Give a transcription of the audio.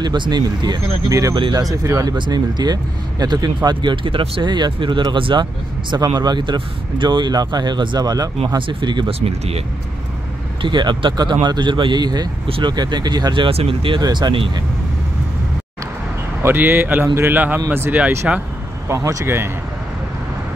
बस नहीं मिलती है, बीर बलीला से फ्री वाली बस नहीं मिलती है, या तो किंग फ़हद गेट की तरफ से है या फिर उधर गज़ा सफ़ा मरवा की तरफ जो इलाका है गज़ा वाला, वहाँ से फ्री की बस मिलती है। ठीक है, अब तक का तो हमारा तजुर्बा यही है। कुछ लोग कहते हैं कि जी हर जगह से मिलती है, तो ऐसा नहीं है। और ये अल्हम्दुलिल्लाह हम मस्जिद आयशा पहुँच गए हैं।